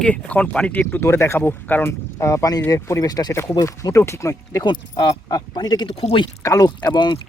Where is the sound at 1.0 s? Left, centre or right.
Left.